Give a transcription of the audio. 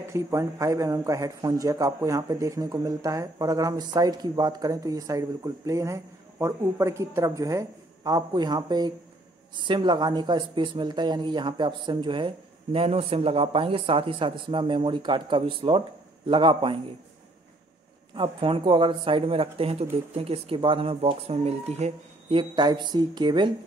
3.5 mm का headphone Jack आपको यहाँ पे देखने को मिलता है। और अगर हम इस साइड की बात करें तो ये साइड बिल्कुल प्लेन है और ऊपर की तरफ जो है आपको यहाँ पे एक सिम लगाने का स्पेस मिलता है, यानी कि यहाँ पे आप सिम जो है नैनो सिम लगा पाएंगे। साथ ही साथ इसमें आप मेमोरी कार्ड का भी स्लॉट लगा पाएंगे। अब फ़ोन को अगर साइड में रखते हैं तो देखते हैं कि इसके बाद हमें बॉक्स में मिलती है एक टाइप सी केबल।